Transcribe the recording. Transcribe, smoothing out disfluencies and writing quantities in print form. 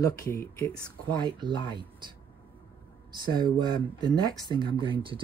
Lucky, it's quite light. So the next thing I'm going to